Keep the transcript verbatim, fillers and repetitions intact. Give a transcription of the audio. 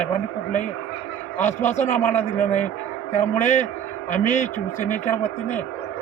साहेबांनी कुठलंही आश्वासन आम्हाला दिलं नाही. त्यामुळे आम्ही शिवसेनेच्या वतीने.